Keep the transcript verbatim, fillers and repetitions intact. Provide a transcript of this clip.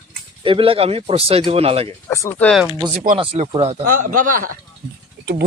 এইবিলাক আমি প্ৰশ্ৰয় দিব নালাগে। আচলতে বুজি পোৱা নাছিলোঁ খুৰা এটা। বাবা। এইটো।